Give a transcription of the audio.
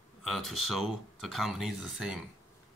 To show the company is the same.